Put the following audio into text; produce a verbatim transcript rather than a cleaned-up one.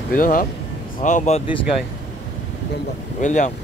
We don't have? How about this guy? William.